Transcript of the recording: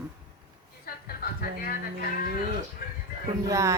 วันนี้ คุณยาย